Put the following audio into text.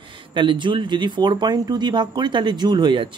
তাহলে জুল যদি 4.2 দিয়ে ভাগ করি তাহলে জুল হয়ে যাচ্ছে।